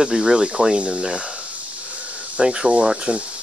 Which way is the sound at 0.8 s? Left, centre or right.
Right.